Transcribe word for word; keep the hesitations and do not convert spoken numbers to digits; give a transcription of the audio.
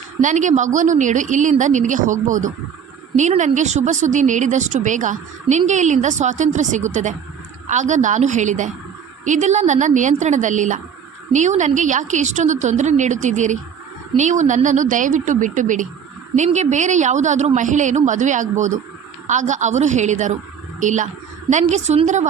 ನನಗೆ ಮಗುವನ್ನು ನೀಡು, ಇಲ್ಲಿಂದ ನಿನಗೆ ಹೋಗ್ಬೋದು. ನೀನು ನನಗೆ ಶುಭ ಸುದ್ದಿ ನೀಡಿದಷ್ಟು ಬೇಗ ನಿನಗೆ ಇಲ್ಲಿಂದ ಸ್ವಾತಂತ್ರ್ಯ ಸಿಗುತ್ತದೆ. ಆಗ ನಾನು ಹೇಳಿದೆ, ಇದೆಲ್ಲ ನನ್ನ ನಿಯಂತ್ರಣದಲ್ಲಿಲ್ಲ. ನೀವು ನನಗೆ ಯಾಕೆ ಇಷ್ಟೊಂದು ತೊಂದರೆ ನೀಡುತ್ತಿದ್ದೀರಿ? ನೀವು ನನ್ನನ್ನು ದಯವಿಟ್ಟು ಬಿಟ್ಟು ಬಿಡಿ. ನಿಮಗೆ ಬೇರೆ ಯಾವುದಾದ್ರೂ ಮಹಿಳೆಯನ್ನು ಮದುವೆ ಆಗ್ಬೋದು. ಆಗ ಅವರು ಹೇಳಿದರು, ಇಲ್ಲ, ನನಗೆ ಸುಂದರವಾದ.